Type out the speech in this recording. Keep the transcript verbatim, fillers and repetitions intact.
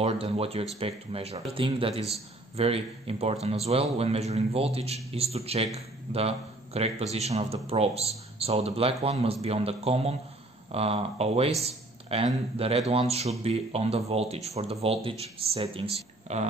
Than what you expect to measure. The thing that is very important as well when measuring voltage is to check the correct position of the probes. So the black one must be on the common uh, always, and the red one should be on the voltage for the voltage settings. Uh,